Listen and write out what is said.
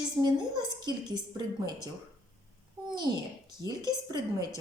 Чи змінилась кількість предметів? Ні, кількість предметів.